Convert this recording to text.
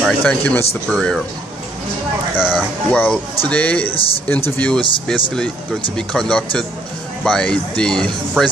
All right, thank you, Mr. Pereira. Well, today's interview is basically going to be conducted by the